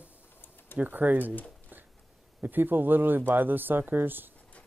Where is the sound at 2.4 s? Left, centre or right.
Right.